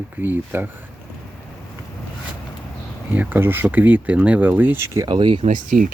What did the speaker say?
В квітах. Я кажу, що квіти невеличкі, але їх настільки.